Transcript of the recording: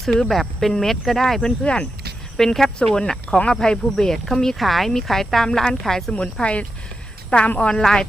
ซื้อแบบเป็นเม็ดก็ได้เพื่อนๆ เป็นแคปซูลของอภัยภูเบศรเขามีขายตามร้านขายสมุนไพร ตามออนไลน์